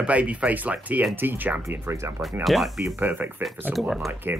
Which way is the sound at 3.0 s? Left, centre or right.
Right.